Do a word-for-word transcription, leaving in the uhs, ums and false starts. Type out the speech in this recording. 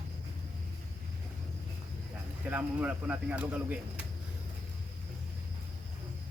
Yan, kailangan muna po natin alog-alugin.